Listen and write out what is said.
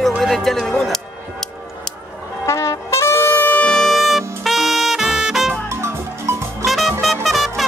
Voy a echarle ninguna.